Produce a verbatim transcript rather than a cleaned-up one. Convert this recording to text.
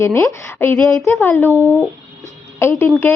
ఇది అయితే వాళ్ళు ఎయిటీన్ కే.